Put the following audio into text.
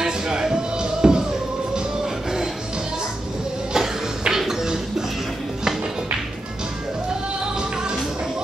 Nice guy.